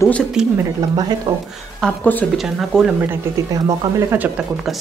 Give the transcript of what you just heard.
2 से 3 मिनट लंबा है, तो आपको सुरभि चंदना को लंबे टाइम तक देखने का मौका मिलेगा जब तक उनका।